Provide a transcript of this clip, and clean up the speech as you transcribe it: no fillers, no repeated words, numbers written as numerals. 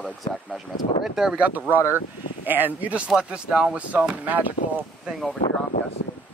The exact measurements, but right there we got the rudder, and you just let this down with some magical thing over here, I'm guessing.